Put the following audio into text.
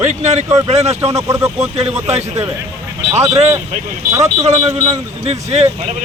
ವೈಜ್ಞಾನಿಕ ಬೆಳೆ ನಷ್ಟವನ್ನು ಕೊಡಬೇಕು ಅಂತೇಳಿ ಒತ್ತಾಯಿಸಿದ್ದೇವೆ. ಆದರೆ ಷರತ್ತುಗಳನ್ನು ನಿಲ್ಲಿಸಿ.